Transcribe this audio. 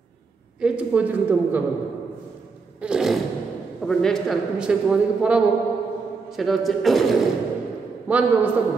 এই হচ্ছে প্রতিকূলতা মোকাবেলা। আবার নেক্সট আরেকটি বিষয় তোমাদেরকে পড়াবো, সেটা হচ্ছে মান ব্যবস্থাপনা।